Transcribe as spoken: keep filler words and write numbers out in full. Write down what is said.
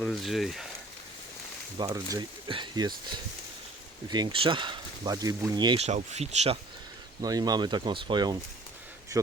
Bardziej, bardziej jest większa, bardziej bujniejsza, obfitsza. No i mamy taką swoją.